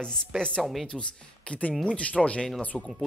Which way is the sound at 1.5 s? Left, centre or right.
Left.